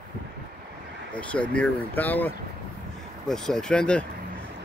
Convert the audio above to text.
Left side mirror and power. Left side fender.